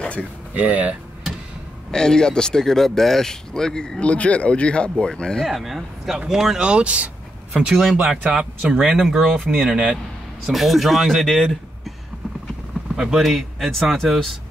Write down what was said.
Too. Yeah. And you got the stickered up dash, like legit OG Hotboy, man. Yeah, man. It's got Warren Oates from Two Lane Blacktop, some random girl from the internet, some old drawings I did, my buddy Ed Santos.